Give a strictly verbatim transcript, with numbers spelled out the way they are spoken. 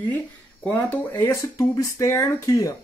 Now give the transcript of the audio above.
Quanto esse tubo externo aqui, ó.